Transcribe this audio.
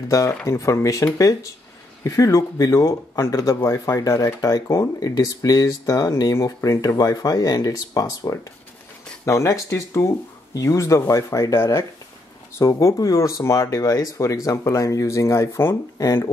The information page. If you look below under the Wi-Fi Direct icon, it displays the name of printer Wi-Fi and its password. Now next is to use the Wi-Fi Direct. So go to your smart device. For example, I am using iPhone, and